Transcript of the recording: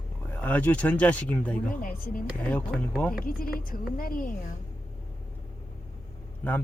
아주 전자식입니다. 이거 오늘 날씨는 에어컨이고 대기질이 좋은 날이에요.